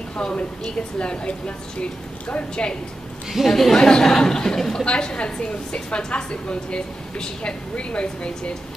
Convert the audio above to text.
Calm and eager to learn, open attitude. Go Jade. Aisha had a team of 6 fantastic volunteers who she kept really motivated.